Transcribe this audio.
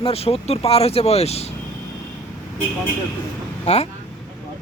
আপনার 70 পার হয়েছে বয়স। হ্যাঁ।